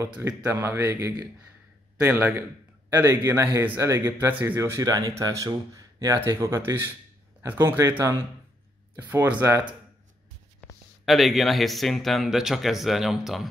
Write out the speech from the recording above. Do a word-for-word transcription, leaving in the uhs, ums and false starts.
Vittem már végig. Tényleg eléggé nehéz, eléggé precíziós irányítású játékokat is. Hát konkrétan Forzát eléggé nehéz szinten, de csak ezzel nyomtam.